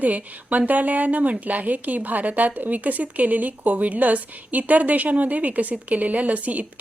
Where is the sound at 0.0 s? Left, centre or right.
Right.